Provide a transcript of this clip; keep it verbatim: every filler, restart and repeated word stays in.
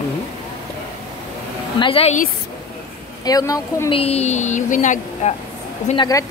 Uhum. Mas é isso. Eu não comi o vinagrete, o vinagrete.